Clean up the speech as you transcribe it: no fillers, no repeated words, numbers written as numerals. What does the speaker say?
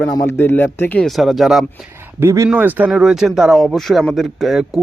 আমাদের ল্যাব থেকে। এছাড়া যারা বিভিন্ন স্থানে রয়েছেন তারা অবশ্যই আমাদের।